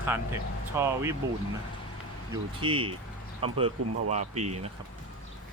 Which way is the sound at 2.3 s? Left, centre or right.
Centre.